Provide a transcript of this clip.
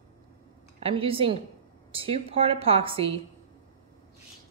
I'm using 2-part epoxy.